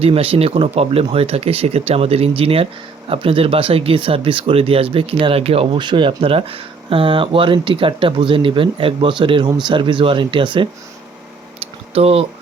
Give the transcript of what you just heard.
যদি মেশিনে কোনো প্রবলেম হয়ে থাকে, সেক্ষেত্রে আমাদের ইঞ্জিনিয়ার আপনাদের বাসায় গিয়ে সার্ভিস করে দিয়ে আসবে। কেনার আগে অবশ্যই আপনারা ওয়ারেন্টি কার্ডটা বুঝে নেবেন। 1 বছরের home service warranty আছে। তো।